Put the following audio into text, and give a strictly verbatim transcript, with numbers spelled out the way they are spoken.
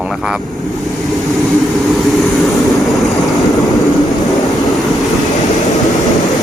นะครับ